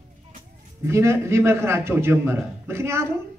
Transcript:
ሊመክራቸው ጀመረ። ምክንያቱም